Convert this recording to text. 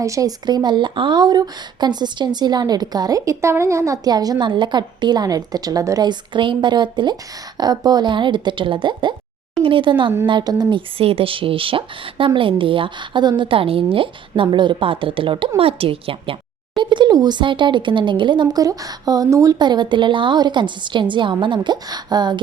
Ice cream അല്ല, ആ ഒരു കൺസിസ്റ്റൻസിയിലാണ് എടുക്കാറ്. ഇത്തവണ ഞാൻ അത്യാവശ്യം നല്ല കട്ടിയിലാണ് എടുത്തിട്ടുള്ളത്. ഒരു ഐസ്ക്രീം പരുവത്തിൽ പോലെയാണ് എടുത്തിട്ടുള്ളത്. ഇങ്ങനെ ഇത് നന്നായിട്ടൊന്ന് മിക്സ് ചെയ്ത ശേഷം നമ്മൾ എന്ത് ചെയ്യുക, അതൊന്ന് തണിഞ്ഞ് നമ്മളൊരു പാത്രത്തിലോട്ട് മാറ്റി വയ്ക്കാം. ഇപ്പോൾ ഇത് ലൂസായിട്ട് എടുക്കുന്നുണ്ടെങ്കിൽ നമുക്കൊരു നൂൽ പരുവത്തിലുള്ള ആ ഒരു കൺസിസ്റ്റൻസി ആകുമ്പോൾ നമുക്ക്.